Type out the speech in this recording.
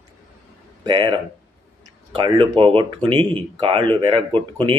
బేరం. కళ్ళు పోగొట్టుకుని, కాళ్ళు విరగ్గొట్టుకుని.